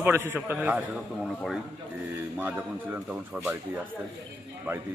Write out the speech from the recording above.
পরে সেসব কথা? হ্যাঁ, সেসব তো মনে পড়েই। মা যখন ছিলেন তখন সবাই বাড়িতেই আসতেন, বাড়িতেই।